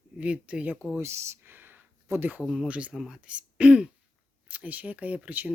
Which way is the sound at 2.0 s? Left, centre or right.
Right.